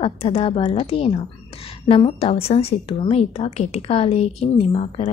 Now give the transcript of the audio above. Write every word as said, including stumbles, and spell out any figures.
අත්හදා බලලා තියෙනවා. නමුත් අවසන් සිතුවම ඉතා කෙටි කාලයකින් නිමා කර.